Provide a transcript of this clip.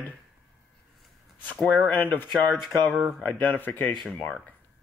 Square end of charge cover, identification mark.